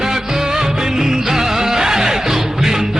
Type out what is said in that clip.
Govinda.